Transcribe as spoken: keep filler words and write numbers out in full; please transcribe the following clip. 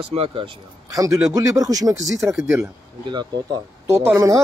ما كاش. الحمد لله. قول لي برك واش ماك الزيت راك دير لها؟ ندير لها Total. Total من نهار.